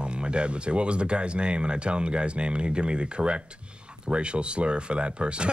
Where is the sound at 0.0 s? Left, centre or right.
Right.